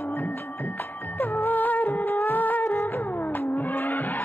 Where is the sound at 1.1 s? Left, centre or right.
Left.